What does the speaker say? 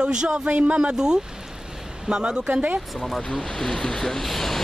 O jovem Mamadou Candé. Sou Mamadou, tenho 20 anos.